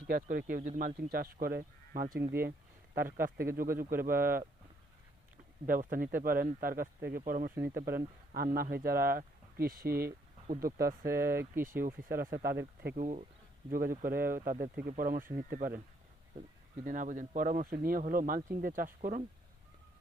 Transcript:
কাজ করে, কেউ যদি মালচিং চাষ করে, মালচিং দিয়ে তার কাছ থেকে যোগাযোগ করে বা ব্যবস্থা নিতে পারেন, তার কাছ থেকে পরামর্শ নিতে পারেন। আর না হয় যারা কৃষি উদ্যোক্তা আছে, কৃষি অফিসার আছে, তাদের থেকেও যোগাযোগ করে তাদের থেকে পরামর্শ নিতে পারেন। যদি না বোঝেন, পরামর্শ নিয়ে হলো মালচিং দিয়ে চাষ করুন।